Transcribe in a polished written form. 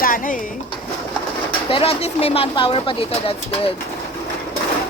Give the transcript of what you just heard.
Na eh. Pero at least may manpower pa dito, that's good.